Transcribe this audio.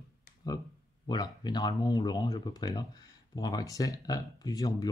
Hop, voilà, généralement on le range à peu près là pour avoir accès à plusieurs bureaux.